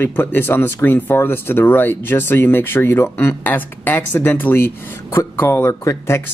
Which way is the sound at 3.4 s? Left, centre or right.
Left.